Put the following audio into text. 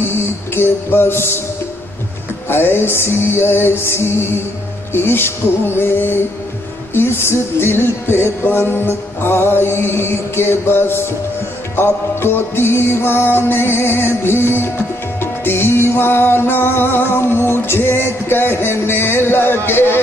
के बस ऐसी ऐसी इश्क में इस दिल पे बन आई के बस अब तो दीवाने भी दीवाना मुझे कहने लगे।